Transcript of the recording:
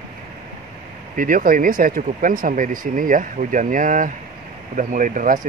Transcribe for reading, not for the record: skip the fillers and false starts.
Video kali ini saya cukupkan sampai di sini ya. Hujannya udah mulai deras.